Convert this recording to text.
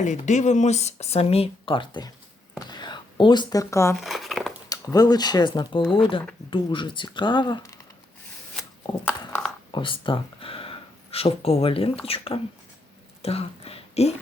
Дивимось самі карти. Ось така величезна колода, дуже цікава. Оп, ось так. Шовкова ленточка. Так. І